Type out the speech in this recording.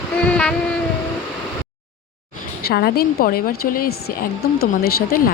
সারাদিন পর এবার চলে এসেছি একদম তোমাদের সাথে।